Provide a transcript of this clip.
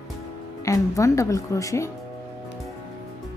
and 1 double crochet.